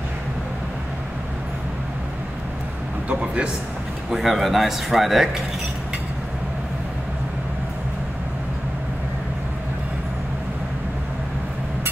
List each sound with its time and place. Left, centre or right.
3.1 s a man's voice: right
4.1 s speech: centre